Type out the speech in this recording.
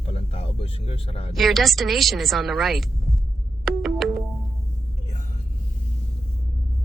Palang tao, boys and girls, sarado. Your destination is on the right. Yan.